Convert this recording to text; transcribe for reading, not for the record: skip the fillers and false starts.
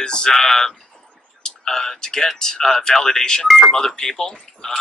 Is to get validation from other people.